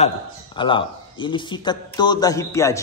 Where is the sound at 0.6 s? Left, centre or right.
Centre.